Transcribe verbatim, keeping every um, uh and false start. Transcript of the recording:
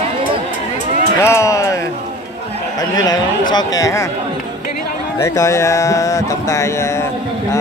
Rồi, hình như là so kè ha. Để coi uh, trọng tài uh,